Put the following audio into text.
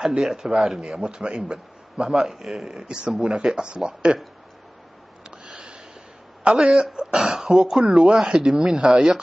محل اعتبار نییە، مطمئن بن مهما اسم بوونەکەی ئەسڵە. إيه. وكل واحد منها.